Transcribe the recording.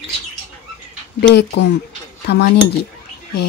ベーコン、玉ねぎ、